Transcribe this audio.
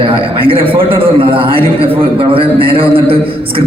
ഭയങ്കര എഫേർട്ട് എടുത്തിട്ടുണ്ട്. അത് ആരും വളരെ നേരെ വന്നിട്ട് സ്ക്രിപ്റ്റ്.